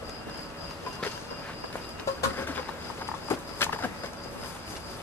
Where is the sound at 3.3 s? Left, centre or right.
Left.